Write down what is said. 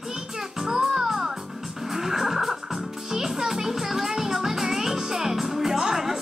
Teacher fooled! She still thinks you're learning alliteration. We are.